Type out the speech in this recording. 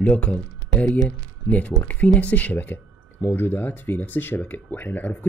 Local Area Network، في نفس الشبكة، موجودات في نفس الشبكة. وإحنا نعرف.